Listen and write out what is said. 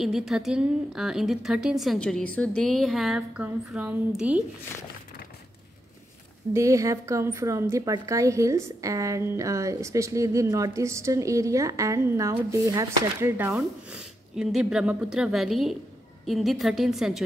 In the 13th century. So they have come from the Patkai Hills and especially in the northeastern area, and now they have settled down in the Brahmaputra Valley in the 13th century.